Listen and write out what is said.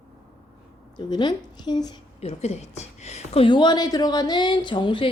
여기는 흰색. 이렇게 되겠지. 그럼 요 안에 들어가는 정수의